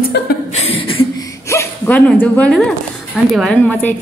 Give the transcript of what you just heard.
गर्नुहुन्छ बुवाले त। अनि त्यो भएर म चाहिँ।